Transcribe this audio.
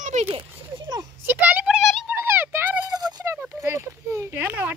போயிட்டு சீக்கிரம் சீக்கிரம் அள்ளி போடுங்க, அள்ளி போடுங்க. தேவையில்ல போச்சுடா. கேமரா.